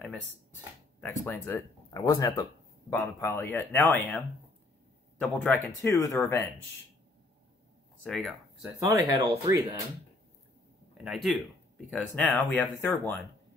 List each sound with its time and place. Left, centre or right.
1.0 s speech: centre
5.2 s speech: centre
8.0 s speech: centre
8.7 s speech: centre
11.1 s speech: centre